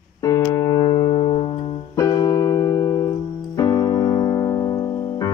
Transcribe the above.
(no speech)